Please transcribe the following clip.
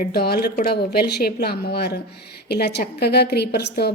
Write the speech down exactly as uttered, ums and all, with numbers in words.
Dollar కూడా oval షేప్లో అమ్మవారు ఇలా చక్కగా క్రీపర్స్తో.